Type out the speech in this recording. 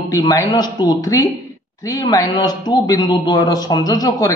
-2 3, 3 -2 ବିନ୍ଦୁ ଦ୍ୱୟର ସଂଯୋଜକ।